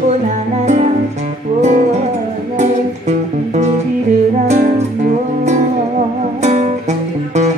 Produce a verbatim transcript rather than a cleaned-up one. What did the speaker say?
Oh, na na na, oh, na, no.